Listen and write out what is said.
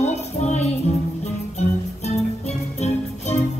Flying.